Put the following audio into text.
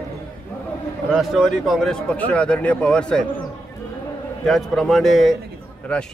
राष्ट्रवादी काँग्रेस पक्ष आदरणीय पवारसाहेब, त्याचप्रमाणे राष्ट्रीय.